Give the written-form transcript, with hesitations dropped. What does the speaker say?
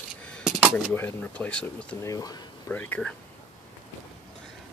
We're going to go ahead and replace it with the new breaker.